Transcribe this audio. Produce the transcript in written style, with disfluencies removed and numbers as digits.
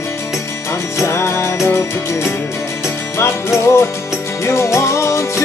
I'm tired of forgiving my throat. You want.